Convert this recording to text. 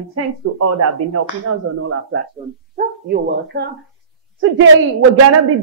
Thanks to all that have been helping us on all our platforms. So you're welcome. Today, we're gonna be